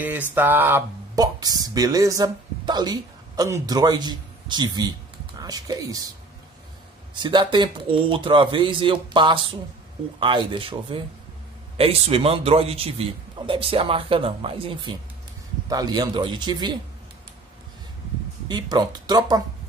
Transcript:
Esta box, beleza? Tá ali, Android TV. Acho que é isso. Se dá tempo outra vez eu passo o AI, deixa eu ver. É isso mesmo, Android TV. Não deve ser a marca não, mas enfim. Tá ali Android TV. E pronto, tropa.